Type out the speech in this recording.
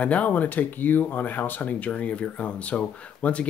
And now I want to take you on a house hunting journey of your own. So once again,